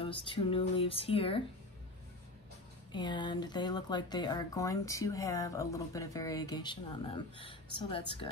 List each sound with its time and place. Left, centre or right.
0.0 s speech: centre
2.9 s speech: centre